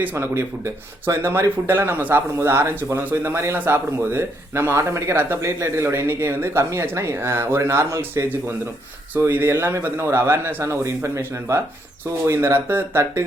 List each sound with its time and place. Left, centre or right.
0.0 s speech: right
9.1 s speech: right